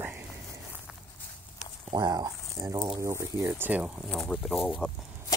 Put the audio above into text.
Wow, and all the way over here too. I'm gonna rip it all up.